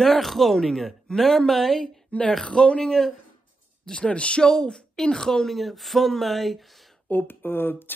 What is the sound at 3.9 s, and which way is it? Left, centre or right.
Speech, left.